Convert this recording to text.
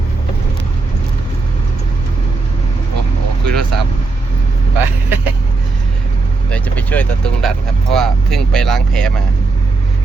โอ้โหคุยโทรศัพท์ ไป เดี๋ยวจะไปช่วยตะตุงดันครับ เพราะว่าเพิ่งไปล้างแผลมา